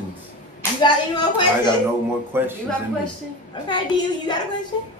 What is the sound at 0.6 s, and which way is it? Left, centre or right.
Speech, centre.